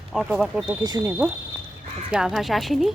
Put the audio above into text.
Auto বা টোটো কিছু নেব। আজকে আভাস আসেনি।